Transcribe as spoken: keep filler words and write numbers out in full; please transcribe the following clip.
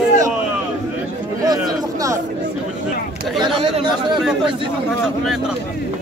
المختار.